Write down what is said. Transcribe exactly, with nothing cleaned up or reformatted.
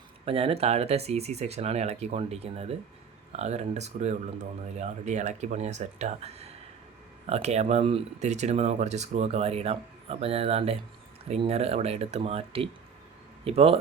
അപ്പോൾ ഞാൻ താഴത്തെ സി സി സെക്ഷനാണ് ഇളക്കിക്കൊണ്ടിരിക്കുന്നത്. ആകെ രണ്ട് സ്ക്രൂവേ ഉള്ളൂ എന്ന് തോന്നുന്നു. ആൾറെഡി ഇളക്കി പണിയാൻ സെറ്റാണ്. ഓക്കെ, അപ്പം തിരിച്ചിടുമ്പോൾ നമുക്ക് കുറച്ച് സ്ക്രൂ ഒക്കെ വാരിയിടാം. അപ്പം ഞാൻ ഏതാണ്ട് റിങ്ങർ അവിടെ എടുത്ത് മാറ്റി. ഇപ്പോൾ.